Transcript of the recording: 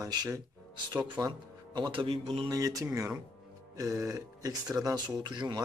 Şey stok fan ama tabii bununla yetinmiyorum. Ekstradan soğutucum var.